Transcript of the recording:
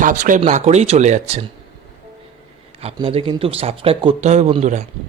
Subscribe না করেই চলে যাচ্ছেন। আপনাদের কিন্তু সাবস্ক্রাইব করতে হবে বন্ধুরা।